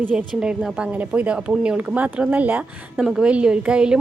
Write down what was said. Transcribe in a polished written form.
വിചാരിച്ചിട്ടുണ്ടായിരുന്നു. അപ്പോൾ അങ്ങനെ പോയത്. അപ്പോൾ ഉണ്ണികൾക്ക് മാത്രമൊന്നല്ല, നമുക്ക് വലിയവർക്കായാലും.